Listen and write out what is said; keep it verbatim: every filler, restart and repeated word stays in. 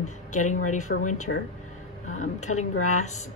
Getting ready for winter, um, cutting grass.